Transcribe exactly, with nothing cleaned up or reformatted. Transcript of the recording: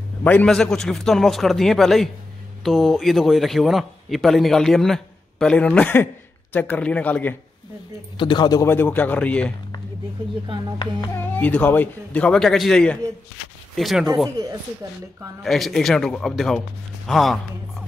भाई इनमें से कुछ गिफ्ट तो अनबॉक्स कर दिए हैं पहले ही, तो ये देखो ये रखे हुए ना, ये पहले ही निकाल लिए हमने, पहले इन्होंने चेक कर लिए निकाल के। तो दिखाओ, देखो भाई देखो क्या कर रही है ये। देखो ये कानों के हैं, ये दिखाओ भाई, दिखाओ भाई क्या क्या चीज़ है ये। एक सेकंड रुको, ऐसे कर ले कानों, एक, एक सेकंड रुको, अब दिखाओ। हाँ।